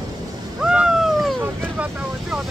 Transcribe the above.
Woo! Good about that one too.